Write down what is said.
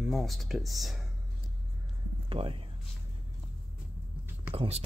Masterpiece by.